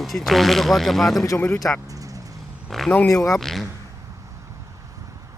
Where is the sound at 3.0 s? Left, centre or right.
Left.